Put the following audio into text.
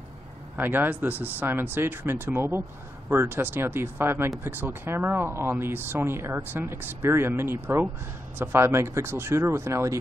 Hi guys, this is Simon Sage from IntoMobile. We're testing out the 5 megapixel camera on the Sony Ericsson Xperia Mini Pro. It's a 5 megapixel shooter with an LED